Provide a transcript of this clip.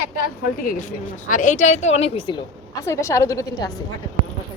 একটা ফল টিকে গেছে, আর এইটাই তো অনেক হয়েছিল। আছে ওই পাশে আরো দুটো তিনটা আছে।